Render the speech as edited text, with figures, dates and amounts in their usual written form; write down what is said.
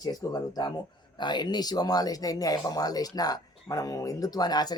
చేసుకోగలుగుతాము. ఎన్ని శివమాలలు వేసినా, ఎన్ని అయ్యప్ప మాలలు వేసినా మనము హిందుత్వాన్ని.